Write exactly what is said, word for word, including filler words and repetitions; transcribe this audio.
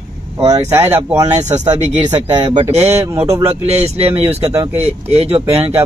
और शायद आपको ऑनलाइन सस्ता भी गिर सकता है, बट ये मोटो ब्लॉग के लिए इसलिए मैं यूज़ करता हूँ कि ये जो पहन के।